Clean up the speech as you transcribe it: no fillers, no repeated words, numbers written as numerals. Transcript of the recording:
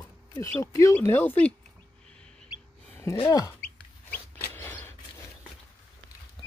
You're so cute and healthy. Yeah.